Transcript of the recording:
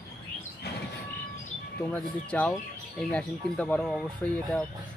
তোমরা যদি চাও এই মেশিন কিনতে পারো, অবশ্যই এটা খুব।